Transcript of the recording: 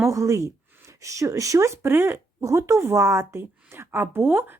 Могли щось приготувати або